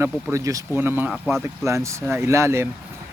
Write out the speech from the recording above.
Napoproduce po ng mga aquatic plants sa ilalim.